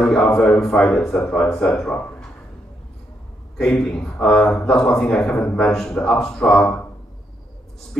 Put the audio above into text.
Are verified, etc., etc. Cabling. That's one thing I haven't mentioned. The Apstra